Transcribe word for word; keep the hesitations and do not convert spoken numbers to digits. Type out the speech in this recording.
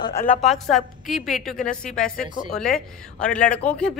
और अल्लाह पाक सबकी बेटियों के नसीब ऐसे खोले और लड़कों के भी।